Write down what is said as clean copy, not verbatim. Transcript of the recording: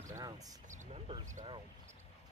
Bounce. Members bounce.